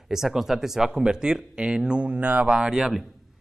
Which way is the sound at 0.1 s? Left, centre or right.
Centre.